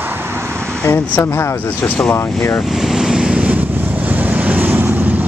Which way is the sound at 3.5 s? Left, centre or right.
Right.